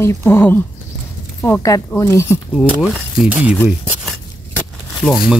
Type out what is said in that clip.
อีโปม โฟกัสโอนี่ โอ้ย นี่ดีเว้ย ลองมึ